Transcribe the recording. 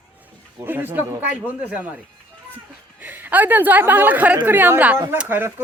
ইউনুস কাকু কাল ফোন দিয়েছে আমারে। ওই দেন জয় বাংলা খরচ করি আমরা। বাংলা খয়রাত।